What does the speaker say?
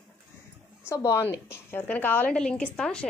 So బాగుంది. ఎవరికైనా కావాలంటే లింక్ ఇస్తా.